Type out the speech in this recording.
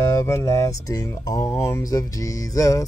Everlasting arms of Jesus.